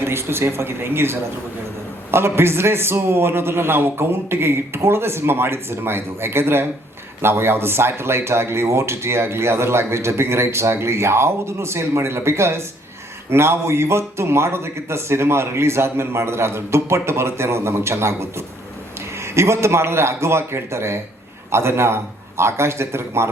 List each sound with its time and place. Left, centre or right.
0.0 s speech: right